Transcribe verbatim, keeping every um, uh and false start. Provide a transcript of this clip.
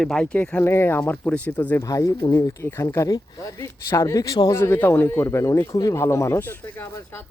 ভাইকে এখানে আমার পরিচিত যে ভাই, উনি এখানকারই, সার্বিক সহযোগিতা উনি করবেন। উনি খুবই ভালো মানুষ।